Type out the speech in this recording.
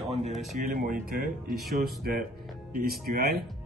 On the serial monitor, it shows that it is dry.